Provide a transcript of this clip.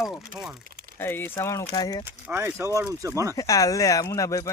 હા, એ સવાણું ખાય છે. આ સવાણું છે ભણા. આ લે, આ મુનાભાઈ.